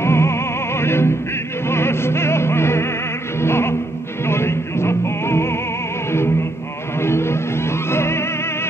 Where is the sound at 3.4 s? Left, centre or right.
Left.